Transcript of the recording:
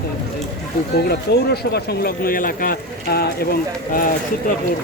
বগুড়া পৌরসভা সংলগ্ন এলাকা এবং সূত্রাপুর।